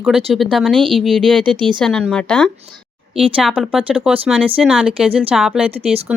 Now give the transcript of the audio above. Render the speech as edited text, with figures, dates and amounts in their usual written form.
కూడా చూపిద్దామని ఈ వీడియో అయితే తీసాను అనమాట. ఈ చేపల పచ్చడి కోసం అనేసి 4 కేజీలు చేపలు అయితే తీసుకున్నాను.